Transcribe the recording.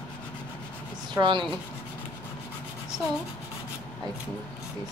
It's running. So I think this.